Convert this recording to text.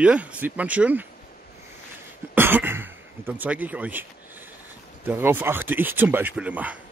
Hier sieht man schön. Und dann zeige ich euch. Darauf achte ich zum Beispiel immer.